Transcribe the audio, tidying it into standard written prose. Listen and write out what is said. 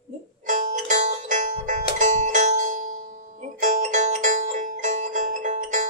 (no speech)